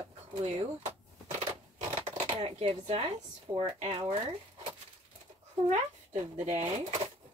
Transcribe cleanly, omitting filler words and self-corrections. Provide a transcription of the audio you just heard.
Clue that gives us for our craft of the day.